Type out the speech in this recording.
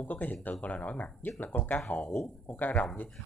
Có cái hiện tượng gọi là nổi mặt, nhất là con cá hổ, con cá rồng.